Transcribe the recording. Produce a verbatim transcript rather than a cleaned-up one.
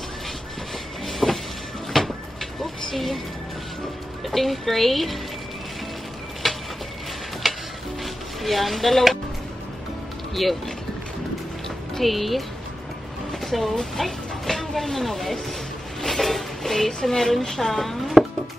Oopsie. Ito yung tray. Yan, dalawa. Yun. Okay. So, ay, tinanggal mo na, Wes. Okay, so meron siyang